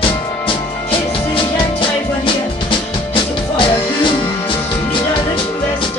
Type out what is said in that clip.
Ist sie nicht ein Teil von dir? Hast du Feuer, Blut, wie deine Schwester?